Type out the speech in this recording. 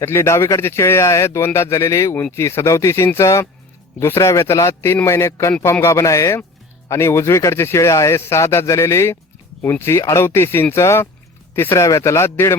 त्यातली डावीकडची शेळी आहे 2 दात झालेली, उंची 37 इंच, दुसऱ्या वेताला 3 महिने कन्फर्म गाभण आहे. आणि उजवीकडची शेळी आहे 6 दात झालेली, उंची 38 इंच, तिसऱ्या वेताला 1.5.